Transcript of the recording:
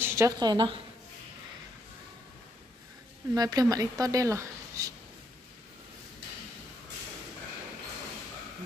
Rất rồi nó. Nói plei mà đi to đây là.